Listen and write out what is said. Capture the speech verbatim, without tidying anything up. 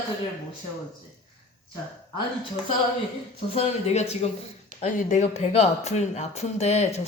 들을 모셔오지. 자, 아니 저 사람이 저 사람이 내가 지금 아니 내가 배가 아픈 아픈데 저.